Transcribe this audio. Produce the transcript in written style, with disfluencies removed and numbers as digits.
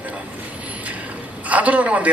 ನಾನು. ಆದರೂ ನನಗೆ ಒಂದು.